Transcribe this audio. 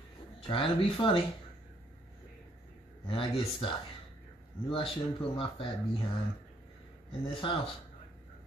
Trying to be funny, and I get stuck. Knew I shouldn't put my fat behind in this house.